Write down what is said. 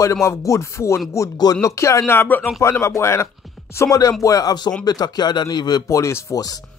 Them have good phone, good gun. No car now broke down for them boy. Some of them boy have some better car than even police force.